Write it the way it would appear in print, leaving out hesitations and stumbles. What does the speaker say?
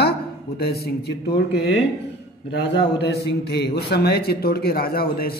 उदय सिंह। चित्तौड़ के राजा उदय सिंह थे। उस समय चित्तौड़ के राजा उदय।